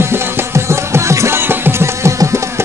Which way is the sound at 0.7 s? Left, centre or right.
Right.